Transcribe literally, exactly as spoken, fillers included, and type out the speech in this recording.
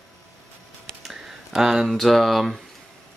And um,